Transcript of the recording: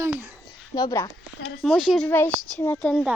Dobra. Musisz wejść na ten dach.